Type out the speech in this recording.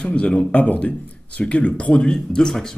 Nous allons aborder ce qu'est le produit de fractions.